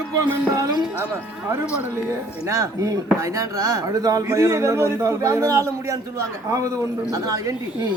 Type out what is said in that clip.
என்றாலும் அறுபடலையே. என்ன என்னன்றா? அழுதால் பயன், வந்தால் பயன், முடியாதுன்னு சொல்லுவாங்க. ஆவது ஒன்று. அதனால வேண்டி.